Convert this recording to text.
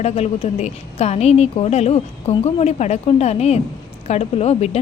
పడగలుగుతుంది. కానీ నీ కోడలు కొంగుముడి పడకుండానే కడుపులో బిడ్డ.